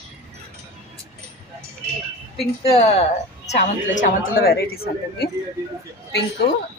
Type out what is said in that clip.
Pink చామంతులు varieties అండి. Pink.